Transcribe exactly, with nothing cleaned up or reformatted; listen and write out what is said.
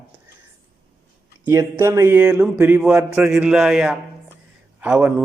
எத்தனையேலும் பிரிவாற்றகில்லாயா. அவன்.